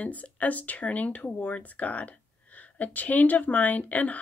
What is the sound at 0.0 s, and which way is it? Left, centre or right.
A woman's voice, left.